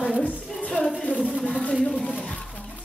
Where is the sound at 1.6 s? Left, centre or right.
Left.